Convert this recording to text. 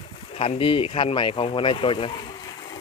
คันใหม่ของหัวหน้าโจยนะ